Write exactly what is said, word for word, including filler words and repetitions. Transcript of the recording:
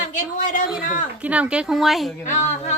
เก๊กฮวยเด้อพี่น้อง กินน้ำเก๊กฮวย เอา